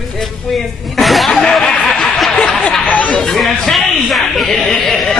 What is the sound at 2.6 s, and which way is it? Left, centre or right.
Speech, centre.